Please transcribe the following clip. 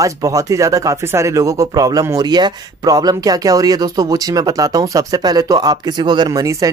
आज बहुत ही ज़्यादा काफ़ी सारे लोगों को प्रॉब्लम हो रही है। प्रॉब्लम क्या क्या हो रही है दोस्तों वो चीज़ मैं बताता हूँ। सबसे पहले तो आप किसी को अगर मनी सेंड